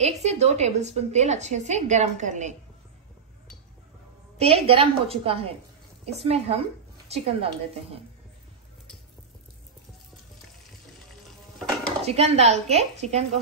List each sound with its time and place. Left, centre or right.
0.0 s a woman's voice: centre
4.4 s a woman's voice: centre
11.8 s speech: centre